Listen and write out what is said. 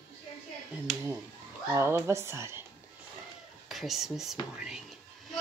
And then, all of a sudden, Christmas morning.